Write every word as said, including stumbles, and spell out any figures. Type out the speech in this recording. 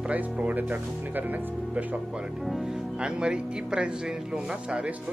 Price provided at Roopnika Renex, best of quality. And మరి ఈ price రేంజ్లో ఉన్న శారీస్లో.